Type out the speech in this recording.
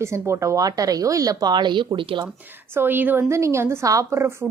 பிசின் போட்ட வாட்டரையோ இல்லை பாலையோ குடிக்கலாம். ஸோ இது வந்து நீங்கள் வந்து சாப்பிட்ற ஃபுட்.